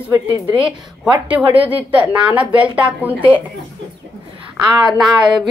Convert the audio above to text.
ಬಿಟ್ಟಿದ್ರಿ. ಹೊಟ್ಟೆ ಹೊಡೆಯೋದಿತ್ತು, ನಾನು ಬೆಲ್ಟ್ ಹಾಕಿ ಕುಂತೆ. ನಾ.